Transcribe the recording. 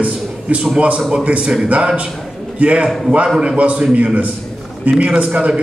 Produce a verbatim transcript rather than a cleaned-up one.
Isso mostra a potencialidade que é o agronegócio em Minas. E Minas cada vez